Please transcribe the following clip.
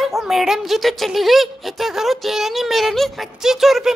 वो मैडम जी तो चली गई, इतना करो तेरा नहीं मेरा नहीं 2500 रुपये।